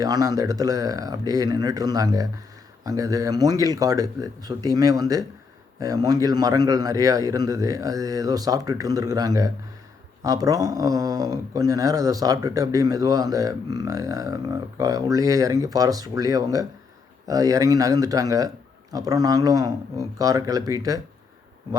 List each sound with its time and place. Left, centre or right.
0.0 s speech: centre